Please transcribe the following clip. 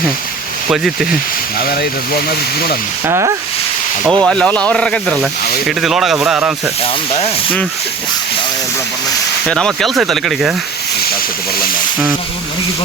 ಪಜಿತಿ. ನಾವೇನ ಇದು ಲೋಡ್ ಮಾಡಿರ್ತೀವಿ ನೋಡೋಣ. ಹಾಂ, ಓ ಅಲ್ಲಿ ಅವಲ್ಲ ಅವ್ರು ಇರಕತ್ತಿರಲ್ಲ, ಇಟ್ಟಿದ್ದು ಲೋಡ್ ಆಗದು ಬಿಡ ಆರಾಮ್ಸೆ. ಅಂದ. ಹ್ಞೂ. ನಾವೇ ಬರಲ್ಲ. ಏ, ನಮ್ಮ ಕೆಲಸ ಐತಲ್ಲ ಈ ಕಡೆಗೆ. ಕೆಲಸ ಬರಲ್ಲ. ಹ್ಞೂ.